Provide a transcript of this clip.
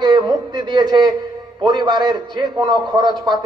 মুক্তি দিয়েছে পরিবারের যে কোনো খরচপাতি।